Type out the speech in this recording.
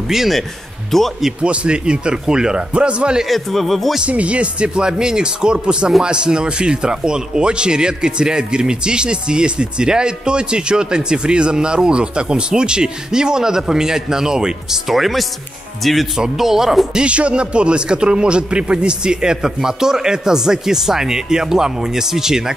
Турбины до и после интеркулера. В развале этого V8 есть теплообменник с корпусом масляного фильтра. Он очень редко теряет герметичность, и если теряет, то течет антифризом наружу. В таком случае его надо поменять на новый. Стоимость $900. Еще одна подлость, которую может преподнести этот мотор, это закисание и обламывание свечей.